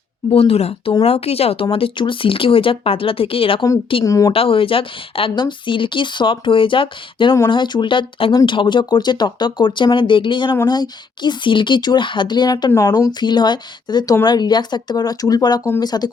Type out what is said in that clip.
বন্ধুরা, তোমরাও কি চাও তোমাদের চুল সিল্কি হয়ে যাক, পাতলা থেকে এরকম ঠিক মোটা হয়ে যাক, একদম সিল্কি সফট হয়ে যাক, যেন মনে হয় চুলটা একদম ঝকঝক করছে, তকতক করছে, মানে দেখলেই যেন মনে হয় কি সিল্কি চুল, হাত দিলে যেন একটা নরম ফিল হয়, যাতে তোমরা রিল্যাক্স থাকতে পারো, আর চুল পড়া কমবে, সাথে।